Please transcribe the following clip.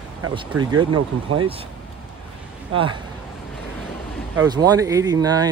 That was pretty good, no complaints. I was 189.